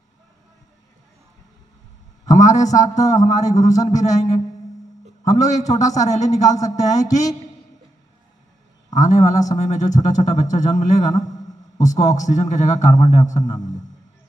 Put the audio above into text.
हमारे साथ हमारे गुरुजन भी रहेंगे। हम लोग एक छोटा सा रैली निकाल सकते हैं कि आने वाला समय में जो छोटा छोटा बच्चा जन्म लेगा ना, उसको ऑक्सीजन की जगह कार्बन डाइऑक्साइड ना मिले।